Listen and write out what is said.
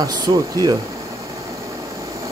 Passou aqui, ó.